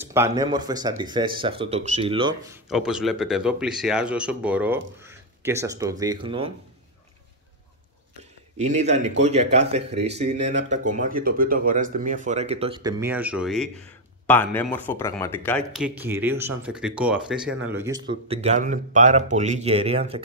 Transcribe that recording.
Πανέμορφες αντιθέσεις αυτό το ξύλο, όπως βλέπετε εδώ, πλησιάζω όσο μπορώ και σας το δείχνω. Είναι ιδανικό για κάθε χρήση, είναι ένα από τα κομμάτια το οποίο το αγοράζετε μία φορά και το έχετε μία ζωή. Πανέμορφο πραγματικά και κυρίως ανθεκτικό. Αυτές οι αναλογίες την κάνουν πάρα πολύ γερή, ανθεκτική.